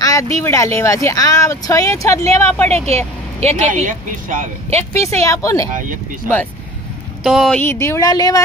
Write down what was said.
આ દીવડા લેવા છે. આ છ એ છ જ લેવા પડે કે એક એક? એક પીસ આવે. એક પીસ આપો ને. હા, એક પીસ. બસ, તો ઈ દીવડા લેવા.